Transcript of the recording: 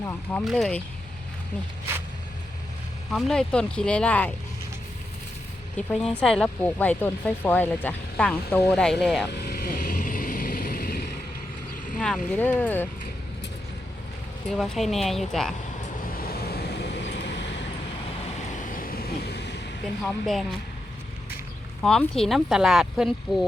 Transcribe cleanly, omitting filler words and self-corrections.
น้องหอมเลย นี่ หอมเลยต้นขี้ไล่ๆที่พ่อใหญ่ใส่แล้วปลูกไว้ต้นไฟฟอยแล้วจ้ะตั้งโตได้แล้วนี่งามอยู่เด้อถือว่าไข่แน่อยู่จ้ะนี่เป็นหอมแบง หอมที่น้ำตลาดเพิ่นปลูก